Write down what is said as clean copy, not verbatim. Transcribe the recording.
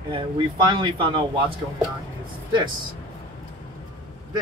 And we finally found out what's going on is this.